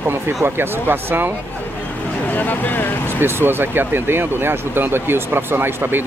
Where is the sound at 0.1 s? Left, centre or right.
Right.